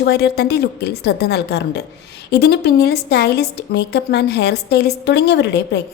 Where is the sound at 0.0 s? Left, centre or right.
Left.